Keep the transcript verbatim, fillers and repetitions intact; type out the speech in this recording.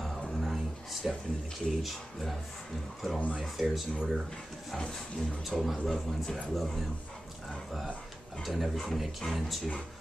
Uh, when I step into the cage, that I've you know, put all my affairs in order. I've you know told my loved ones that I love them. I've uh, I've done everything I can to.